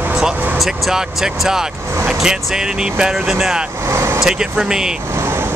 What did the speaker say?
Tick tock, tick tock. I can't say it any better than that. Take it from me.